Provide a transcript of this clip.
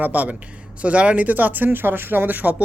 পাবেন। সো যারা নিতে চাচ্ছেন সরাসরি আমাদের শপ।